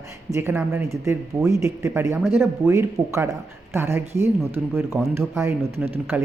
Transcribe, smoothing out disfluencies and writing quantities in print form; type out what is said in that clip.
যেখানে আমরা নিজেদের বই দেখতে পারি। আমরা যারা বইয়ের পোকারা, তারা গিয়ে নতুন বইয়ের গন্ধ পাই, নতুন নতুন।